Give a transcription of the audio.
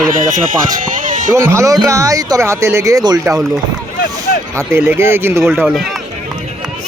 Jersey 5 এবং ভালো try, তবে হাতে লেগে গোলটা হলো, হাতে লেগে কিন্তু গোলটা হলো।